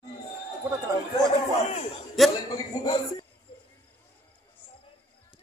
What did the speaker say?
Déet.